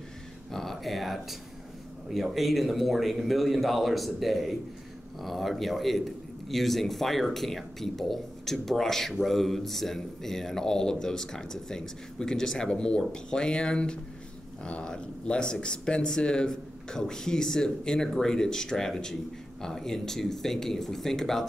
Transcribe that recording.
At 8 in the morning, $1 million a day, using Firecamp people to brush roads and all of those kinds of things. We can just have a more planned, less expensive, cohesive, integrated strategy into thinking. If we think about